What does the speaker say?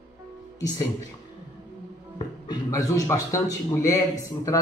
E sempre. Mas hoje bastante mulheres entraram.